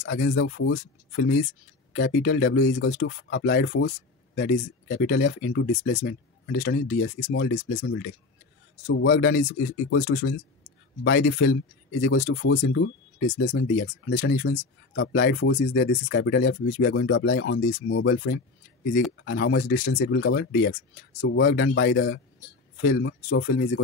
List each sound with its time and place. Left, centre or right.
0.0 s speech: left